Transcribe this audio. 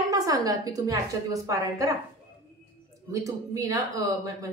त्यांना सांगा की तुम्ही आजच्या दिवस पारायण करा. मी ना.